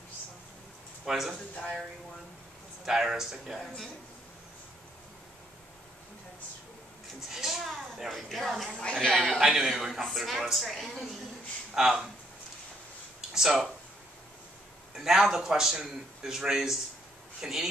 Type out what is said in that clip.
Something. What is it? The diary one. Diaristic, yeah. Mm-hmm. Contextual. Contextual. Yeah. There we go. I knew Amy would come through for us. Snaps for Emmy. So now the question is raised, can any